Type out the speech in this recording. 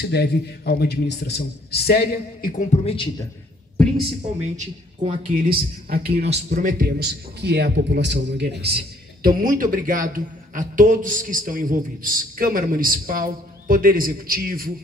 Se deve a uma administração séria e comprometida, principalmente com aqueles a quem nós prometemos, que é a população mangueirense. Então, muito obrigado a todos que estão envolvidos, Câmara Municipal, Poder Executivo,